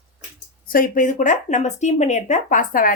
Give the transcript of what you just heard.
So இப்போ இது கூட நம்ம ஸ்டீம் பண்ணி எடுத்த பாஸ்தாவை ஆட்.